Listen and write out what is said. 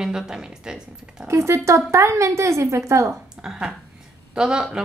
También esté desinfectado. Que esté totalmente desinfectado. Ajá. Todo lo